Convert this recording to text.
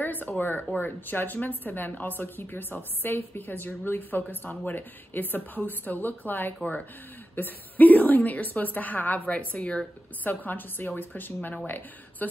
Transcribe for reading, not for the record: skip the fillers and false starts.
Or judgments to then also keep yourself safe, because you're really focused on what it is supposed to look like or this feeling that you're supposed to have, right? So you're subconsciously always pushing men away. So